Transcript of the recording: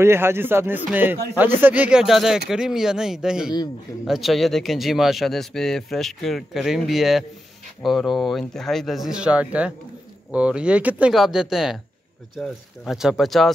ये हाजी साहब ने इसमें, हाजी साहब ये क्या डाला है, क्रीम या नहीं दही? अच्छा ये देखें जी माशाअल्लाह इस पे फ्रेश क्रीम भी है और वो इंतहाई लजीज चाट है। और ये कितने का आप देते हैं? 50 का। अच्छा 50।